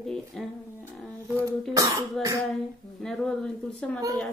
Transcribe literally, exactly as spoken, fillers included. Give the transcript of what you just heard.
रोज उठी पूजवा जाए ने रोज वही तुलसी माता।